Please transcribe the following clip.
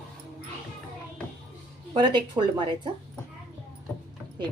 परत एक फोल्ड मारायचा. हे.